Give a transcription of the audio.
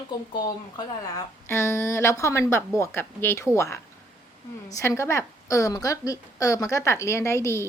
กลมๆเข้าใจแล้ว เออแล้วพอมันแบบบวกกับยายถั่ว อืม ฉันก็แบบเออมันก็ตัดเลี่ยนได้ดี